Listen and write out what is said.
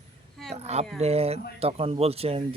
হ্যাঁ। আপনি তখন বলছেন।